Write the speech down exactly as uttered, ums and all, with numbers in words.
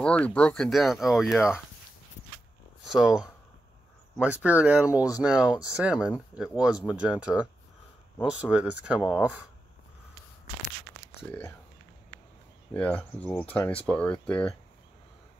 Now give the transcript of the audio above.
I've already broken down. Oh yeah. So my spirit animal is now salmon. It was magenta. Most of it has come off. Let's see. Yeah, there's a little tiny spot right there.